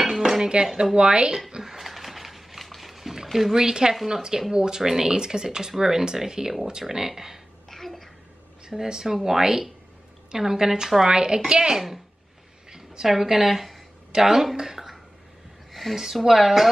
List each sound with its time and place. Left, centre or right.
0.0 s dishes: centre
0.4 s speech: right
1.6 s a sound: centre
3.5 s speech: right
7.7 s babbling: centre
8.8 s speech: right
13.0 s speech: centre
15.9 s speech: centre